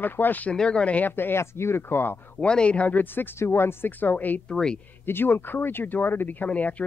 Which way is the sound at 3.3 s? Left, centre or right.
Left.